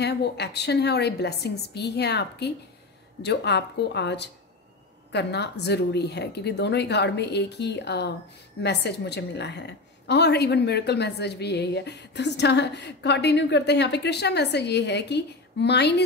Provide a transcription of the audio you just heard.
है वो एक्शन है और एक ब्लेसिंग्स भी है आपकी, जो आपको आज करना ज़रूरी है, क्योंकि दोनों ही कार्ड में एक ही मैसेज मुझे मिला है और even miracle message भी यही है। तो कंटिन्यू करते हैं। यहाँ पे कृष्णा मैसेज ये है कि माइंड।